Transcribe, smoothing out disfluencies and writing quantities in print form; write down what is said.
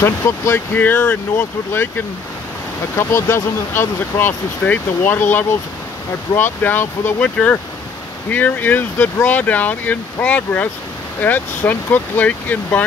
Suncook Lake here and Northwood Lake and a couple of dozen others across the state. The water levels are dropped down for the winter. Here is the drawdown in progress at Suncook Lake in Barney.